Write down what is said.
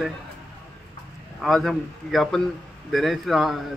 आज हम ज्ञापन दे रहे हैं।